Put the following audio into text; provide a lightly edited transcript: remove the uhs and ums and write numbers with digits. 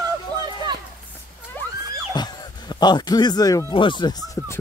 A klizaju, bože.